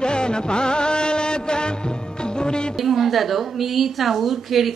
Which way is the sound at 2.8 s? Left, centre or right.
Centre.